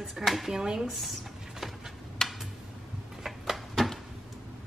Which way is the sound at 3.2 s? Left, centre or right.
Centre.